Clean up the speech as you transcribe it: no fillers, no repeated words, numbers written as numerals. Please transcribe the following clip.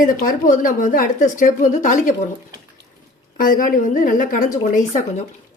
இந்த பருப்பு வந்து நம்ம வந்து அடுத்த ஸ்டெப் வந்து தாளிக்க போகிறோம். அதுக்காண்டி வந்து நல்லா கடைஞ்சிக்கோ நைஸாக கொஞ்சம்.